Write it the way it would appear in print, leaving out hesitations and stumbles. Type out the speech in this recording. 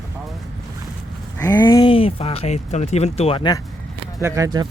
เฮ้ยฝากให้เจ้าหน้าที่มันตรวจนะ แล้วก็จะ